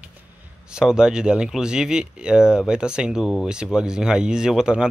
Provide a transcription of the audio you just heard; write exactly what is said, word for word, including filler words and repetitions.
Saudade dela. Inclusive, uh, vai estar saindo esse vlogzinho raiz e eu vou estar na